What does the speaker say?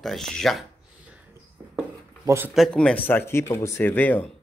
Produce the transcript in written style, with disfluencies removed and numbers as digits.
Já. Posso até começar aqui para você ver, ó.